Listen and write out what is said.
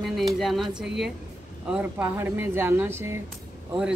में नहीं जाना चाहिए और पहाड़ में जाना से और।